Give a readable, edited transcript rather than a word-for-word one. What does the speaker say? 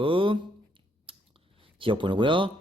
지역번호고요.